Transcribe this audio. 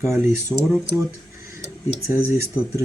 Калій 40 от і цезій 130.